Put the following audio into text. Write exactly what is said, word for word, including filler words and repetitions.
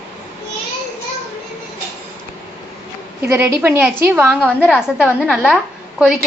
இதை ரெடி பண்ணியாச்சு. வாங்க வந்து ரசத்தை வந்து நல்லா கொதிக்க.